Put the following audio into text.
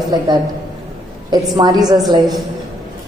Like that. It's Mari sir's life.